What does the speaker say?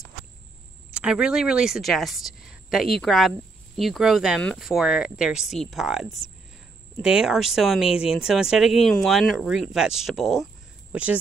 I really, really suggest that you grow them for their seed pods. They are so amazing. So instead of getting one root vegetable, which is